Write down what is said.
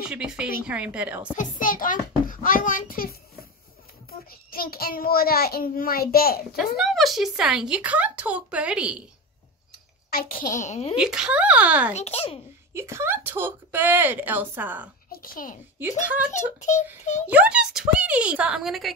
You should be feeding her in bed, Elsa. I said I want to drink and water in my bed. That's not what she's saying. You can't talk birdie. I can. You can't. I can. You can't talk bird, Elsa. I can. You can't talk. You're just tweeting. So I'm going to go.